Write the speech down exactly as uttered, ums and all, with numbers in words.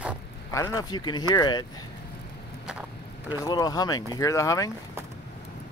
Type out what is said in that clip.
I don't know if you can hear it, but there's a little humming. You hear the humming?